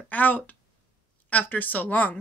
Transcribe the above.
Out after so long.